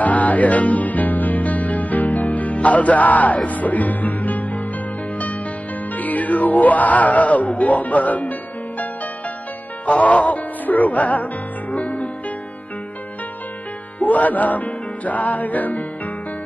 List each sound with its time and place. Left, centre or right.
0.0 s music: left
5.9 s music: left
13.9 s music: left